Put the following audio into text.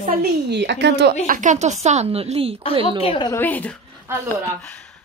Sta lì, accanto a San, lì, quello. Ah, ok, ora lo vedo. Allora.